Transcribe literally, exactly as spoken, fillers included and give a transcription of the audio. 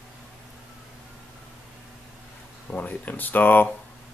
You wanna hit install.